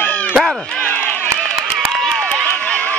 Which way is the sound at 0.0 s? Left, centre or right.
Centre.